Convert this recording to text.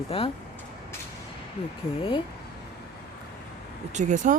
이렇게 이쪽에서.